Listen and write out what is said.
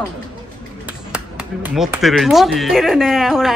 持ってる。持ってるね。ほら。